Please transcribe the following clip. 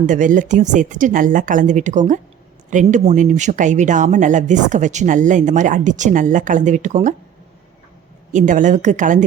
அந்த வெல்லத்தையும் சேர்த்துட்டு நல்லா கலந்து விட்டுக்கோங்க. 2-3 நிமிஷம் கைவிடாமல் நல்லா விஸ்க வச்சு நல்லா இந்த மாதிரி அடித்து நல்லா கலந்து விட்டுக்கோங்க. இந்த அளவுக்கு கலந்து.